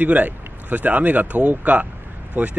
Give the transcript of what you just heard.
ぐらい、そして雨が10日、そして。